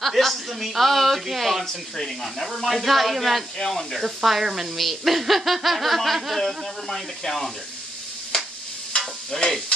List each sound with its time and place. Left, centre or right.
0.0 s a sound: centre
1.3 s speech: centre
2.0 s speech: centre
2.6 s speech: centre
3.5 s speech: centre
4.0 s speech: centre
4.7 s speech: centre
9.3 s speech: centre